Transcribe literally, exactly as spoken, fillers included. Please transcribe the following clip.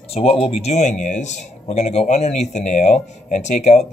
So what we'll be doing is we're gonna go underneath the nail and take out